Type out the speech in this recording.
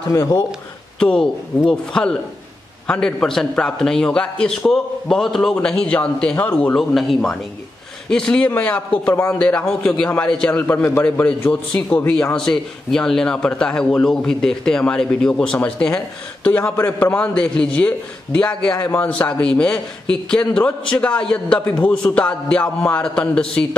में हो तो वो फल 100% प्राप्त नहीं होगा। इसको बहुत लोग नहीं जानते हैं और वो लोग नहीं मानेंगे, इसलिए मैं आपको प्रमाण दे रहा हूं, क्योंकि हमारे चैनल पर मैं बड़े बड़े ज्योतिषी को भी यहां से ज्ञान लेना पड़ता है, वो लोग भी देखते हैं हमारे वीडियो को, समझते हैं। तो यहाँ पर एक प्रमाण देख लीजिए, दिया गया है मानसागरी में कि केंद्रोच्चगा यद्यपि भूसुताद्याम मारतंड।